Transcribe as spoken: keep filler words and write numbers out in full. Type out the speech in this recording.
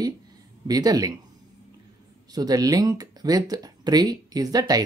Be the link. So the link with tree is the tie.